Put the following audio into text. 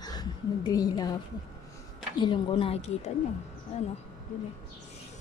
Nagdila po. Ilong ko nakikita nyo. Ano, yun eh.